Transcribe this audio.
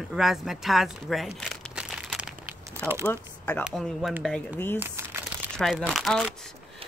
Razzamataz Red. That's how it looks. I got only one bag of these. Let's try them out.